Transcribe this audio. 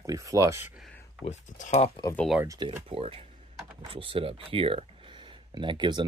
Flush with the top of the large DataPort, which will sit up here, and that gives a